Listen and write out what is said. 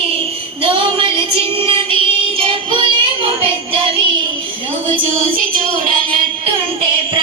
దోమలు చిన్నవి, జబ్బులేమో పెద్దవి, నువ్వు చూసి చూడనట్టుంటే.